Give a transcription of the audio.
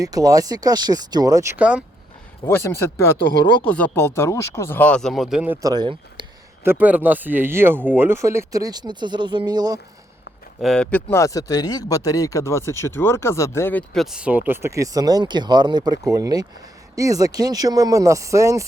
Класіка, шестерочка. 85-го року за полторушку з газом 1,3. Тепер в нас є Е-гольф електричний, це зрозуміло. 15 рік, батарейка 24 за 9500. Ось такий синенький, гарний, прикольний. І закінчуємо ми на Сенсі.